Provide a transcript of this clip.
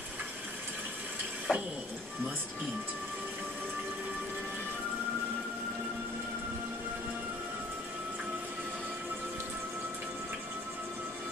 All must eat.